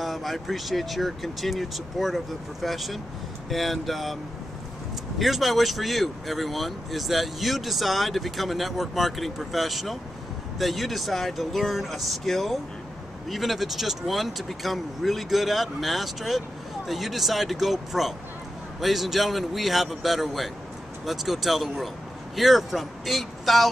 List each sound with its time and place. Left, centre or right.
0.0 s speech: centre
5.2 s speech: centre